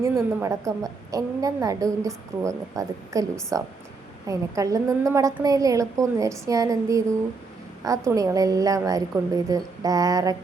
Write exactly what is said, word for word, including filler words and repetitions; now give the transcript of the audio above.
നിന്ന് മടക്കുമ്പോൾ എന്റെ നടുവിന്റെ സ്ക്രൂ അങ്ങ് പതുക്കെ ലൂസാവും. അതിനേക്കാളും നിന്ന് മടക്കണതിൽ എളുപ്പമെന്ന് വിചാരിച്ച് ഞാൻ എന്ത് ചെയ്തു, ആ തുണികളെല്ലാം വാരിക്കൊണ്ടുപോയത് ഡയറക്റ്റ്.